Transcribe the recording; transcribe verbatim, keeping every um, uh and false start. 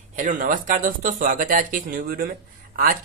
Hello नमस्कार दोस्तों, स्वागत है आज की इस न्यू वीडियो में। आज।